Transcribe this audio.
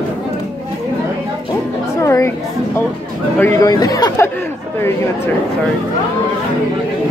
Oh, sorry. Oh, are you going? I thought you were gonna turn. Sorry.